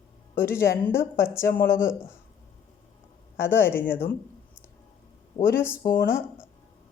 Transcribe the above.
ഒരു 2 പച്ചമുളക് അത് അരിഞ്ഞതും 1 സ്പൂണ്.